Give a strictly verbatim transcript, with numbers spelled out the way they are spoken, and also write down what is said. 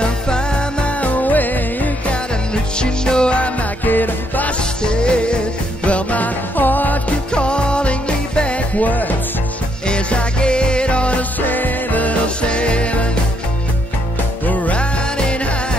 Find my way. You got rich, you know I might get busted. Well, my heart keeps calling me backwards as I get on a seven oh seven, riding high.